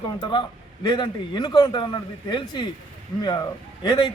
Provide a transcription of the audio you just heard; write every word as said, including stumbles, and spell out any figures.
ఉంటారా లేదంటే ఎనుక ఉంటారా అన్నది తేల్చి ఏదైతే.